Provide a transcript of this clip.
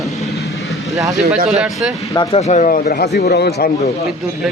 যে হাসিব ভাই চলে আসছে। ডাক্তার সাহেব আমাদের হাসিবুর রহমান শান্ত। বিদ্যুৎ।